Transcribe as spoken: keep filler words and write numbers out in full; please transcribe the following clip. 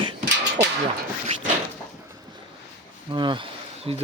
Ognia. No,